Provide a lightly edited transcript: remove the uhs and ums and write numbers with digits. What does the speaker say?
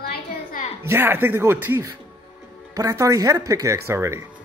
Elijah is that? Yeah, I think they go with teeth. But I thought he had a pickaxe already.